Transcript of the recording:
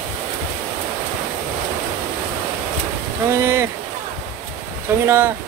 정인이, 정인아.